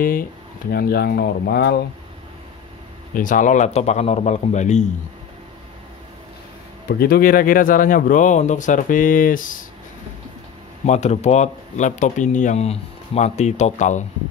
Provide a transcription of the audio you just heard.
Dengan yang normal, insya Allah laptop akan normal kembali. Begitu kira-kira caranya bro untuk servis motherboard laptop ini yang mati total.